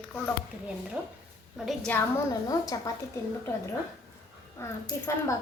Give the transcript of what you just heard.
ಇಟ್ಕೊಂಡು ಹೋಗ್ತೀರಿ ಅಂದರು. ನೋಡಿ, ಜಾಮೂನನ್ನು ಚಪಾತಿ ತಿಂದ್ಬಿಟ್ಟು ಹೋದರು. Tiffin box.